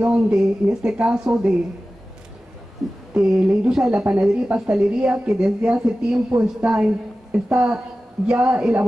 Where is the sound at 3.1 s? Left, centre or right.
Centre.